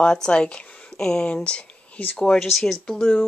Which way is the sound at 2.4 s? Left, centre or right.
Centre.